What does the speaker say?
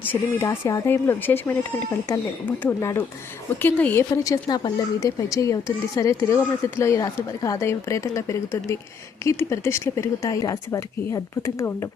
శని మీ రాశి ఆదాయంలో విశేషమైనటువంటి ఫలితాలను ఇవ్వబోతూ ఉన్నాడు. ముఖ్యంగా ఏ పని చేసినా పనుల మీదే పైచేయి అవుతుంది. సరే, తిరోగమన స్థితిలో ఈ రాశి వారికి ఆదాయం విపరీతంగా పెరుగుతుంది. కీర్తి ప్రతిష్టలు పెరుగుతాయి. రాశి వారికి అద్భుతంగా ఉండబోతుంది.